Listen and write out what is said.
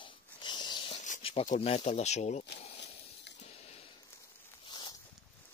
Spacco il metal da solo.